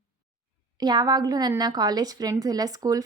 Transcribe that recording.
ಯಾವಾಗಲೂ ನನ್ನ college friends ಇಲ್ಲ ಸ್ಕೂಲ್.